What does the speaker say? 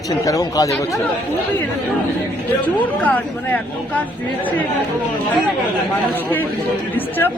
কিরকম কাজ এগোচ্ছে? খুবই, এটা তো প্রচুর কাজ, মানে এত কাজ দিয়েছে, মানুষকে ডিস্টার্ব।